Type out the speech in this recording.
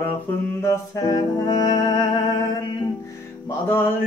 Tarafında sen madalya.